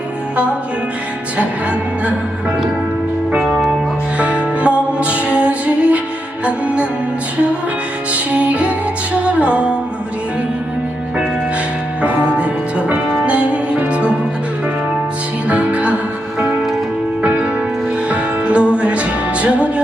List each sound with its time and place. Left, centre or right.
4.6 s music: right
8.1 s music: right
12.9 s music: right
15.4 s music: right
18.1 s music: right